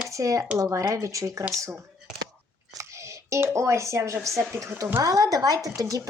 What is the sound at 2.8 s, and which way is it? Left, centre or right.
Speech, right.